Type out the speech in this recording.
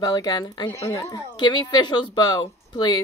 Bell again. Give me Fischl's bow, please.